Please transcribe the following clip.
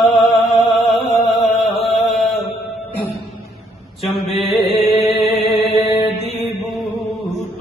चंबे दी।